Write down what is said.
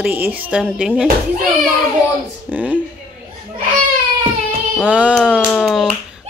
Tree is standing. These are marbles. Hmm? Wow.